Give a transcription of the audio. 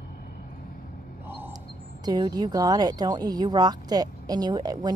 Dude, you got it, don't you? You rocked it. And you, when